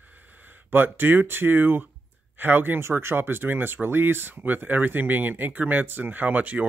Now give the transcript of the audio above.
But due to how Games Workshop is doing this release, with everything being in increments and how much you